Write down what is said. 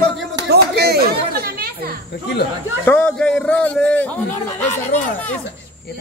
Toque. Tranquilo. Toque y role. Esa roja, esa.